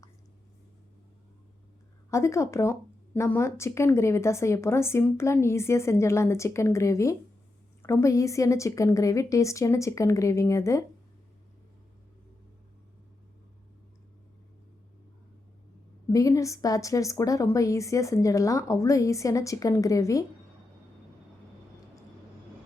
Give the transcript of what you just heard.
அதுக்கப்புறம் நம்ம chicken gravy தான் செய்ய போகிறோம். சிம்பிளாக அண்ட் ஈஸியாக செஞ்சிடலாம் இந்த சிக்கன் கிரேவி. ரொம்ப ஈஸியான சிக்கன் கிரேவி, டேஸ்டியான சிக்கன் கிரேவிங்க அது. பிகினர்ஸ், பேச்சுலர்ஸ் கூட ரொம்ப ஈஸியாக செஞ்சிடலாம். அவ்வளோ ஈஸியான சிக்கன் கிரேவி.